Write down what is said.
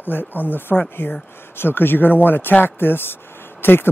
On the front here. So, because you're going to want to tack this, take the